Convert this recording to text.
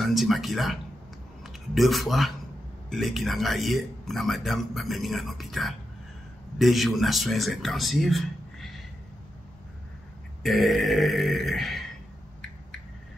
Sanzi makila deux fois. Leki na ngai ye na madame bamemi nga na hôpital, 2 jours na soins intensifs.